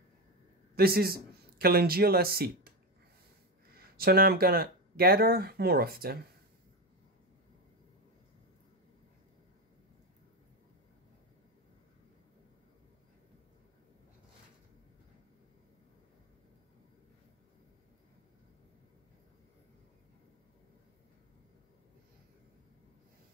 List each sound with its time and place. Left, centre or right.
0.7 s a man's voice: right
3.7 s speech: right